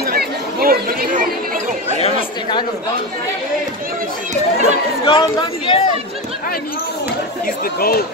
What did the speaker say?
No. Yeah, Mr. Gaga's gone back in. He's going back in. He's the GOAT.